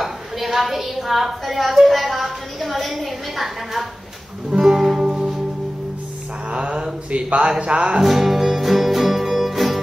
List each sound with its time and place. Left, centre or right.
0.0 s a woman's voice: centre
4.6 s music: centre
7.1 s speech: right
7.4 s music: right
8.0 s music: centre